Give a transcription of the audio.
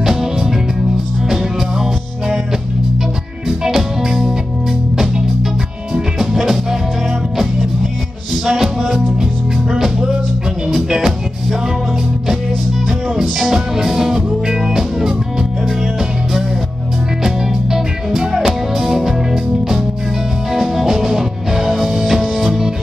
Just a little lost now. Headed back down, we could hear the sound, but the music heard was bringing me down. Gone are the days of doing something new in the underground. Oh, now just when